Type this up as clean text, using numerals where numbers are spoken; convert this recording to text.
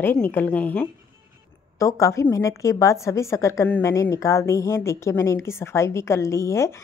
निकल गए हैं। तो काफ़ी मेहनत के बाद सभी शकरकंद मैंने निकाल दी हैं। देखिए मैंने इनकी सफाई भी कर ली है।